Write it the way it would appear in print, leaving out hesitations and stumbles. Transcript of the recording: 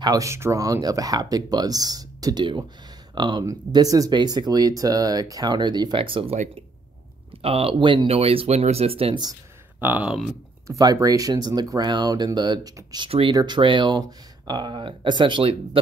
how strong of a haptic buzz to do. This is basically to counter the effects of like wind noise, wind resistance, vibrations in the ground and the street or trail. Essentially, the